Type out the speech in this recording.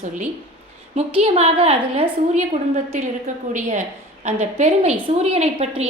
சொல்லி, முக்கியமாக அதில் சூரிய குடும்பத்தில் இருக்கக்கூடிய அந்த பெருமை, சூரியனை பற்றி.